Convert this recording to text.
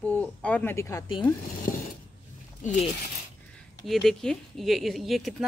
और मैं दिखाती हूँ, ये देखिए, ये कितना।